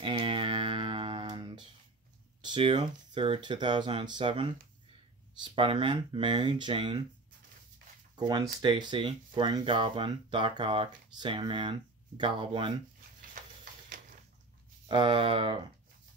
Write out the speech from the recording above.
2002 through 2007, Spider-Man, Mary Jane, Gwen Stacy, Green Goblin, Doc Ock, Sandman, Goblin.